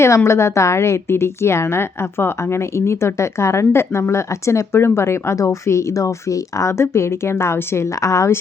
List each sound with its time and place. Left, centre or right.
0.0 s a woman's voice: left